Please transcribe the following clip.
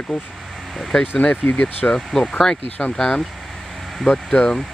In case the nephew gets a little cranky sometimes. But